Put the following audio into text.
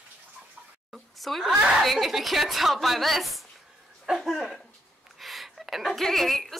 So we've been drinking, if you can't tell by this. And Katie.